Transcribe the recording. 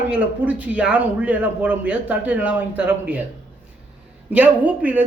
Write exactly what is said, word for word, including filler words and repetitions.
அவங்கள பிடிச்சி யாரும் உள்ளே எல்லாம் போட முடியாது, தண்டனைலாம் வாங்கி தர முடியாது. இங்கே ஊப்பியில்.